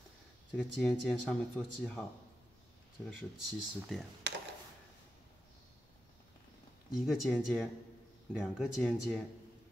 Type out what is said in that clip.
这个尖尖上面做记号，这个是起始点，一个尖尖，两个尖尖。